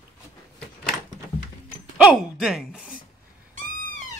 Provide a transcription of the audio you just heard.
Oh, dang.